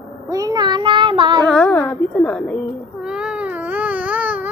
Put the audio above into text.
मुझे नहाना है बाहर। हाँ अभी तो नहाना ही है।